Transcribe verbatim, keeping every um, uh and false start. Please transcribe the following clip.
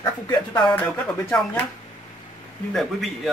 Các phụ kiện chúng ta đều cất vào bên trong nhé. Nhưng để quý vị.